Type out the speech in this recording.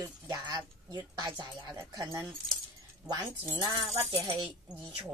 要牙要戴假牙的，可能環境啦，或者係遺傳。